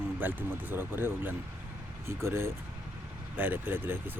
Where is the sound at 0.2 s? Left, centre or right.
Right.